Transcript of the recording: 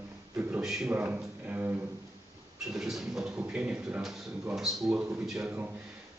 Wyprosiła przede wszystkim odkupienie, która była współodkupicielką.